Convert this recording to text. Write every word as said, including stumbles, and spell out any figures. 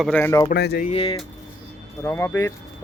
Friend, આપણે જઈએ રોમાપીર.